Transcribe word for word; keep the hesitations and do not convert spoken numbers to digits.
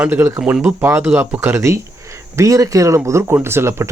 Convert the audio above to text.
ஆண்டுகளுக்கு முன்பு பாதுகாப்பு கருதி வீரகேரளம்புதூர் கொண்டு செல்லப்பட்டது.